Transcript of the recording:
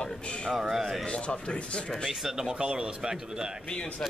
Alright. Top deck to stretch. Base set double colorless back to the deck.